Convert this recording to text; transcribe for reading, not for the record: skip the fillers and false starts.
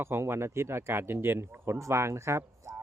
ของวันอาทิตย์อากาศเย็นๆ ขนฟางนะครับ